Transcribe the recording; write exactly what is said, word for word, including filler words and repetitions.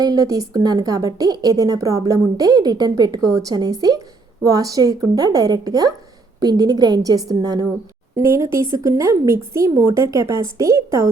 ఆన్లైన్లో తీసుకున్నాను కాబట్టి ఏదైనా ప్రాబ్లం ఉంటే రిటర్న్ పెట్టుకోవచ్చు అనేసి వాష్ చేయకుండా డైరెక్ట్గా పిండిని గ్రైండ్ చేస్తున్నాను. నేను తీసుకున్న mixie motor capacity.